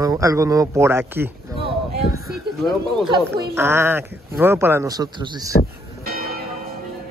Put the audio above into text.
Algo nuevo por aquí. No, es un sitio que Nuevo para nunca vosotros. Fuimos. Ah, nuevo para nosotros, dice.